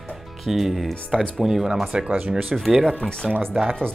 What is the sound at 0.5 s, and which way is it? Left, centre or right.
Speech, centre.